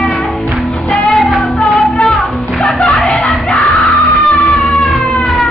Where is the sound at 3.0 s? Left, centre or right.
Centre.